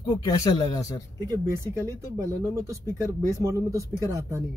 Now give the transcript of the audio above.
आपको कैसा लगा सर? देखिए बेसिकली तो बलेनो में तो speaker, base model में तो स्पीकर आता नहीं।